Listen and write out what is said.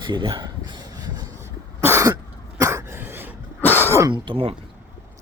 Ефірі. Тому.